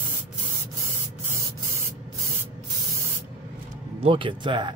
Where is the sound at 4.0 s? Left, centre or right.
Right.